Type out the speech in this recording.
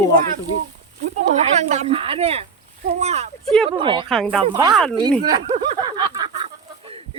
อุ้ยปลาหมอคางดำ ขาเนี่ยเพราะว่า เชี่ยปลาหมอคางดำบ้านมึงนี่